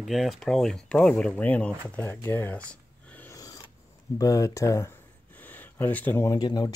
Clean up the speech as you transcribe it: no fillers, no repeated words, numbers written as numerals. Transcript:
Gas probably would have ran off of that gas, but I just didn't want to get no